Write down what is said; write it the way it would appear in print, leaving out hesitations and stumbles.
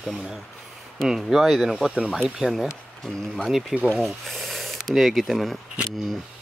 때문에 이 아이들은 꽃들은 많이 피었네요. 많이 피고 이랬기 때문에.